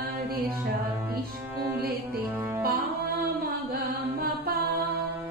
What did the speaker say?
রে সা ইস্কুলেতে পা মা গা মা পা।